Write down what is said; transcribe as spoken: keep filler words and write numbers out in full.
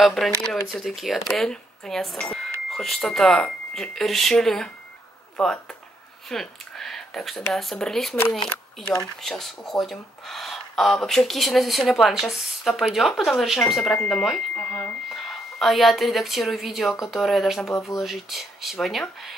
Бронировать все-таки отель. Наконец-то хоть что-то решили. Вот. Хм. Так что да, собрались с Мариной, идем, сейчас уходим. А, вообще, какие сегодня, сегодня планы? Сейчас сюда пойдем, потом возвращаемся обратно домой. Ага. А я отредактирую видео, которое я должна была выложить сегодня.